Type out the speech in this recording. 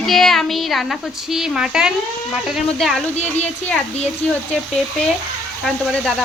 আমি রান্না করছি মাটন। মাটনের মধ্যে আলু দিয়ে দিয়েছি আর দিয়েছি হচ্ছে পেঁপে, কারণ তোমাদের দাদা।